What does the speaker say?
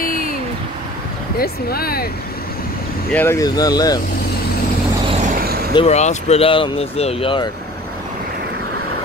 They're smart. Yeah, look, there's none left. They were all spread out on this little yard.